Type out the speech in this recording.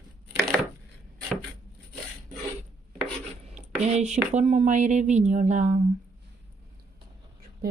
Și pe urmă mai revin eu la.